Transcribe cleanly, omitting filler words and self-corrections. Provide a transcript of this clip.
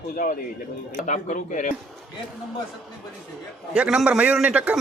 જવા દેવી એટલે બધું તાપ કરું કે એક નંબર મયુરની ટક્કર.